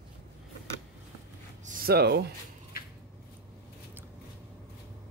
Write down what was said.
So,